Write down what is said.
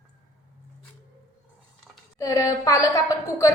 तर पालक आपण कुकर.